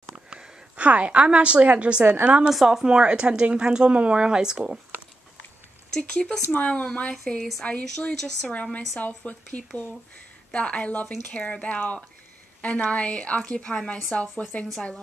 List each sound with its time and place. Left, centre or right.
0.7 s a woman's voice: right
2.0 s a woman's voice: right
2.5 s speech: centre
5.9 s speech: centre
6.5 s a woman's voice: left
8.0 s speech: centre
8.9 s a woman's voice: left